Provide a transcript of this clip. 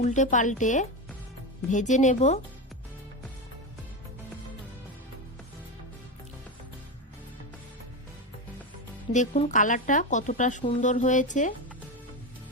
উল্টে পাল্টে ভেজে নেব। দেখুন কালারটা কতটা সুন্দর হয়েছে।